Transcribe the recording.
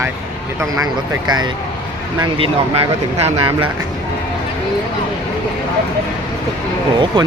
ไม่ต้องนั่งรถไปไกล นั่งบินออกมาก็ถึงท่าน้ำแล้ว โหคน